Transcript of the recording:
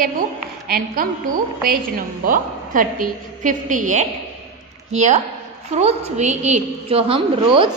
Book and come to page number 58. Here, fruits we eat, जो हम रोज।